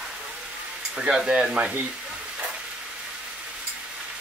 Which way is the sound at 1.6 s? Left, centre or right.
Right.